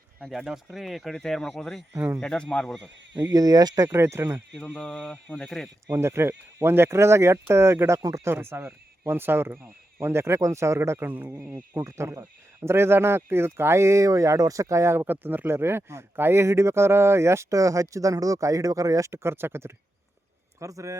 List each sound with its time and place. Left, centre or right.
0.4 s speech: centre
3.2 s speech: right
3.9 s speech: right
4.5 s speech: centre
5.9 s a man's voice: right
20.6 s a man's voice: right